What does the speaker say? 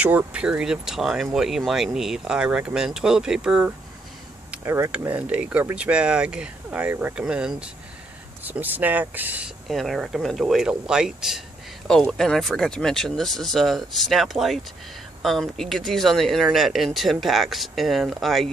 Short period of time, what you might need. I recommend toilet paper. I recommend a garbage bag. I recommend some snacks, and I recommend a way to light. Oh, and I forgot to mention, this is a Snaplite. You get these on the internet in 10 packs, and I